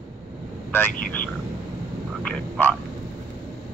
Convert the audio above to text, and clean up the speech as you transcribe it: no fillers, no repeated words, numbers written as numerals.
Thank you, sir. Okay, bye.